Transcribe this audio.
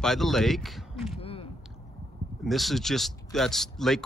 By the lake. And this is just, that's Lake